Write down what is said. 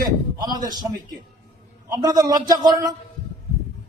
আমাদের শ্রমিককে। আপনাদের লজ্জা করে না?